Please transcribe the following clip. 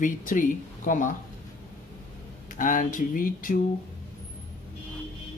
V3 comma and V2.